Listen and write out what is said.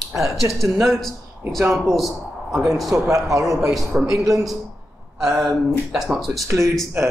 Just to note, examples I'm going to talk about are all based from England. That's not to exclude.